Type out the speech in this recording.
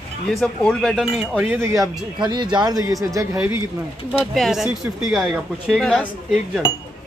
ये सब old pattern नहीं है। और ये देखिए आप खाली ये जार देखिए, इसका जग हैवी कितना है, बहुत प्यारा है। 650 का आएगा आपको, 6 गिलास एक जग।